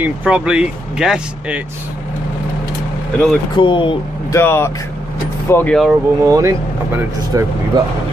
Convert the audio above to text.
You can probably guess it's another cool, dark, foggy, horrible morning. I better just open you up.